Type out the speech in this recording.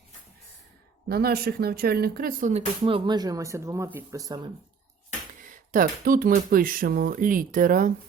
На наших навчальних кресленниках ми обмежуємося двома підписами. Так, тут ми пишемо літера.